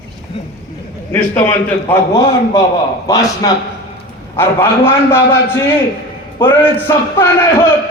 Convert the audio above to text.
नुसतं म्हणते भगवान बाबा भाषणात. अरे भगवान बाबाची परळीत सप्ताह नाही होत.